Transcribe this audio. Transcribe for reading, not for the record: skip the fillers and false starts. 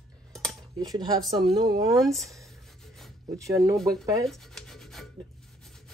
You should have some new ones with your new brake pads.